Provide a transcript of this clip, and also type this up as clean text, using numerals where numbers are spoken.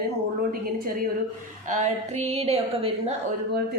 മുകളിലോട്ട് ഇങ്ങനെ ചെറിയൊരു ട്രീയുടെ ഒക്കെ വരുന്ന ഒരുപോലത്തെ.